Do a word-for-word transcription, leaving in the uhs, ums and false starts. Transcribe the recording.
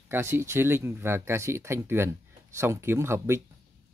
Ca sĩ Chế Linh và ca sĩ Thanh Tuyền song kiếm hợp bích.